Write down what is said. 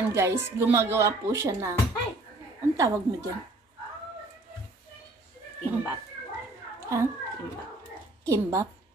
Guys, gumagawa po siya ng... Anong tawag mo dyan? Kimbap. Ha? Kimbap. Kimbap?